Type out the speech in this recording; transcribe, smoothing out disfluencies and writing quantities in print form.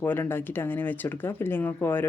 പോലെ ഉണ്ടാക്കിയിട്ട് അങ്ങനെ വെച്ച് കൊടുക്കുക. ഫില്ലിങ്ങൊക്കെ ഓരോ.